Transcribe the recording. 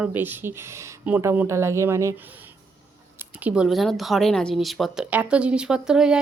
বেশি মোটা মোটা লাগে, মানে কি বলবো যেন ধরে না জিনিসপত্র, এত জিনিসপত্র হয়ে যায়।